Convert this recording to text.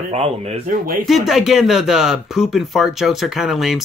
The problem is. They're way funny. Again, the poop and fart jokes are kind of lame.